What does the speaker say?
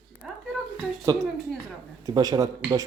A pierogi to jeszcze nie wiem, czy nie zrobię. Ty, Basia, Basiu,